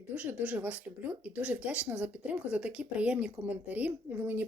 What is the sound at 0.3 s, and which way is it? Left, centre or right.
Speech, right.